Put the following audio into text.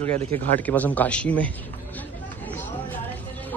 गया देखिए घाट के पास हम काशी में।